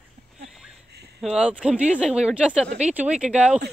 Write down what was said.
Well, it's confusing. We were just at the beach a week ago.